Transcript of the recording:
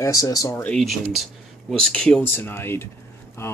SSR agent was killed tonight.